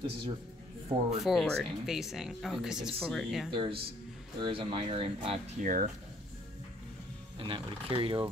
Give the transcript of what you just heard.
This is your forward facing. Oh, because it's forward, yeah. There is a minor impact here, and that would have carried over.